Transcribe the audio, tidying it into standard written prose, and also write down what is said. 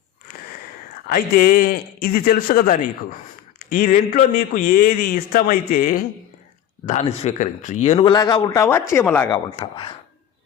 అయితే ఇది తెలుసు కదా నీకు, ఈ రెంట్లో నీకు ఏది ఇష్టమైతే దాన్ని స్వీకరించు. ఏనుగులాగా ఉంటావా, చీమలాగా ఉంటావా?